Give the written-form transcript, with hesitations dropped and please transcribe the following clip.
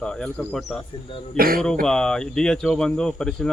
ಎಲ್ಕ ಕೊಟ್ಟ. ಇವರು DHO ಬಂದು ಪರಿಶೀಲನೆ.